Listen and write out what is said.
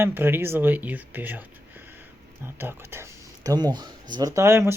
Прорізали і вперед. Отак от. Тому звертаємось.